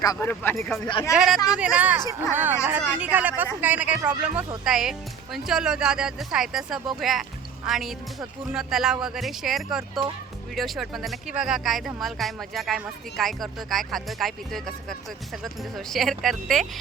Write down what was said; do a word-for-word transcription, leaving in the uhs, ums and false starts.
का बरं पाणी कमी झालं? घरातून आहे ना, हा, घरातून निघाल्यापासून काही ना काही प्रॉब्लेमच होत आहे. पण चलो, दादा जसं आहे तसं बघूया आणि तुमच्यासोबत पूर्ण तलाव वगैरे शेअर करतो. व्हिडिओ शेवटपर्यंत नक्की बघा. काय धमाल, काय मजा, काय मस्ती, काय करतोय, काय खातोय, काय पितोय, कसं करतोय, ते सगळं तुमच्यासोबत शेअर करते.